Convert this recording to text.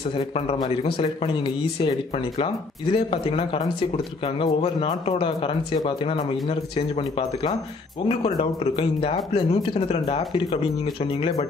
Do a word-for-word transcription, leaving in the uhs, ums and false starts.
Select பண்ணுற மாதிரி இருக்கும். செலக்ட் பண்ணி நீங்கள் ஈஸியாக எடிட் பண்ணிக்கலாம். இதிலே பார்த்தீங்கன்னா கரன்சி கொடுத்துருக்காங்க. ஒவ்வொரு நாட்டோட கரன்சியை பார்த்தீங்கன்னா நம்ம இன்னருக்கு சேஞ்ச் பண்ணி பார்த்துக்கலாம். உங்களுக்கு ஒரு டவுட் இருக்கும், இந்த ஆப்பில் நூற்றி தொண்ணூற்றி ரெண்டு ஆப் இருக்குது அப்படின்னு நீங்கள் சொன்னீங்களே, பட்